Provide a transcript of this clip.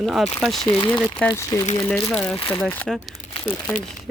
Arpa şehriye ve tel şehriyeleri var arkadaşlar. Şu tel.